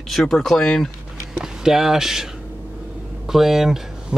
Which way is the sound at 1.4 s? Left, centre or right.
Centre.